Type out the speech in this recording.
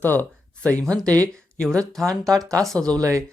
सई म्हणते, एवढं छान ताट का सजवलंय?